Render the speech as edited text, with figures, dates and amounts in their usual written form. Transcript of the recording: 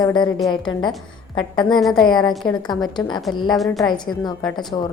ഇവിടെ റെഡി ആയിട്ടുണ്ട്. പെട്ടെന്ന് തന്നെ തയ്യാറാക്കി എടുക്കാൻ പറ്റും. അപ്പോൾ എല്ലാവരും ട്രൈ ചെയ്ത് നോക്കാം കേട്ടോ. ചോറിന്.